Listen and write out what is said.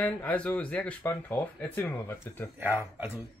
Also sehr gespannt drauf. Erzähl mir mal was bitte. Ja, also.